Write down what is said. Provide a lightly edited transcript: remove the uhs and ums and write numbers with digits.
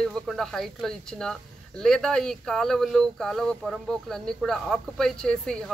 ఇవ్వకుండా హైట్లో ఇచ్చినా, లేదా ఈ కాలువలు, కాలువ పొరంబోకులు అన్నీ కూడా ఆక్యుపై చేసి.